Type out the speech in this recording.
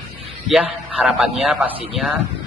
Ya, harapannya pastinya.